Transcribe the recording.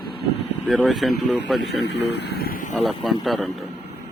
20 సెంట్లు, 10 సెంట్లు అలా కొంటారంట.